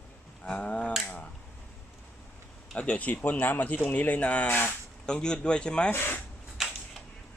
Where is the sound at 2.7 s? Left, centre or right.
Left.